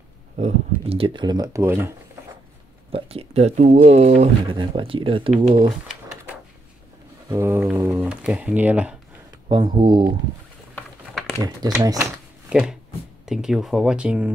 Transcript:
Oh, injured oleh mak tuanya. Pak cik dah tua, dia kata pak cik dah tua. Oh, okay, ini ialah Huang Hu. Okay, just nice. Okay, thank you for watching.